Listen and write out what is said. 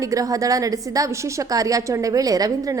ನಿಗ್ರಹ ದಳ ನಡೆಸಿದ ವಿಶೇಷ ಕಾರ್ಯಾಚರಣೆ ವೇಳೆ ರವೀಂದ್ರ.